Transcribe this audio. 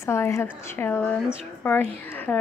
So I have challenge for her.